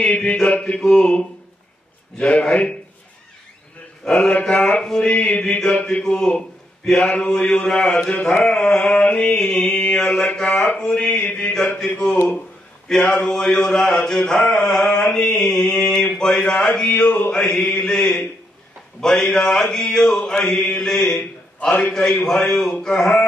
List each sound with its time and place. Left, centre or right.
0.0 s mantra: centre
2.1 s a man's voice: centre
4.0 s mantra: centre
4.3 s a man's voice: left
4.8 s mantra: centre
11.1 s a sound: left
12.8 s mantra: centre
17.3 s a man's voice: centre
19.3 s mantra: centre
21.2 s a sound: centre
21.9 s mantra: centre